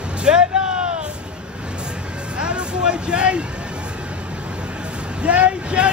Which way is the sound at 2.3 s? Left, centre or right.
Right.